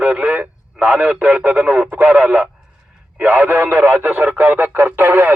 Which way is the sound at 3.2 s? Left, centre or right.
Right.